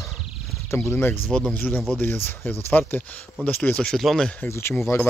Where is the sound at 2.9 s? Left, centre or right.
Left.